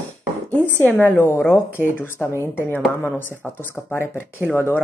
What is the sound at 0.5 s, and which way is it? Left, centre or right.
Speech, left.